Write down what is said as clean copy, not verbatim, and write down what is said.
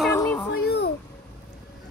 Coming for you.